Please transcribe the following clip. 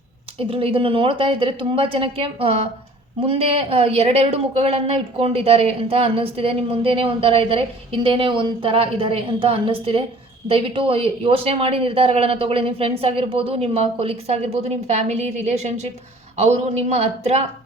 ಇದನ್ನು ನೋಡ್ತಾ ಇದ್ದರೆ ತುಂಬ ಜನಕ್ಕೆ ಮುಂದೆ ಎರಡೆರಡು ಮುಖಗಳನ್ನು ಇಟ್ಕೊಂಡಿದ್ದಾರೆ ಅಂತ ಅನ್ನಿಸ್ತಿದೆ. ನಿಮ್ಮ ಮುಂದೆನೇ ಒಂಥರ ಇದ್ದಾರೆ, ಹಿಂದೆನೇ ಒಂಥರ ಇದ್ದಾರೆ ಅಂತ ಅನ್ನಿಸ್ತಿದೆ. ದಯವಿಟ್ಟು ಯೋಚನೆ ಮಾಡಿ ನಿರ್ಧಾರಗಳನ್ನು ತಗೊಳ್ಳಿ. ನಿಮ್ಮ ಫ್ರೆಂಡ್ಸ್ ಆಗಿರ್ಬೋದು, ನಿಮ್ಮ ಕೊಲೀಗ್ಸ್ ಆಗಿರ್ಬೋದು, ನಿಮ್ಮ ಫ್ಯಾಮಿಲಿ ರಿಲೇಷನ್ಶಿಪ್, ಅವರು ನಿಮ್ಮ ಹತ್ರ.